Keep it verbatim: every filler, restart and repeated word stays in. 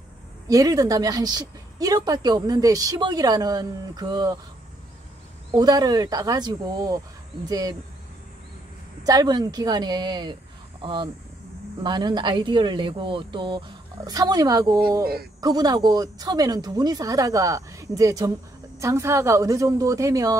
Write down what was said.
예를 든다면 한 일억밖에 없는데 십억이라는 그 오다를 따가지고 이제 짧은 기간에 어, 많은 아이디어를 내고 또 사모님하고 그분하고 처음에는 두 분이서 하다가 이제 점, 장사가 어느 정도 되면.